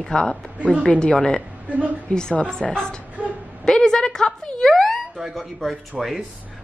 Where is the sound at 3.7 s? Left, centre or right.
Centre.